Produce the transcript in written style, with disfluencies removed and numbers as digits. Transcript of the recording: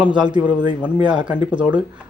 தாழ்த்தி வருவதை வன்மையாக கண்டிப்பதோடு.